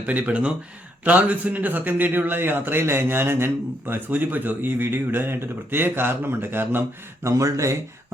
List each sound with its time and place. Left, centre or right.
0.0 s a man's voice: right
7.3 s speech: right